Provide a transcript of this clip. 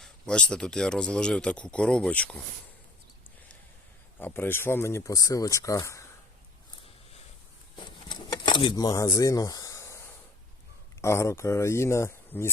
Бачите, тут я розложив таку коробочку. А прийшла мені посилочка від магазину Агрокраїна.